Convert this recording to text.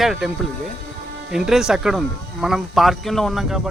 Temple ఇది. Entrance అక్కడ ఉంది, మనం పార్కింగ్లో ఉన్నాం కాబట్టి.